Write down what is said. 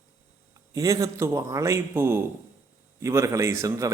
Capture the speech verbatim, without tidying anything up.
ஏகத்துவ அழைப்பு இவர்களை சென்றடை.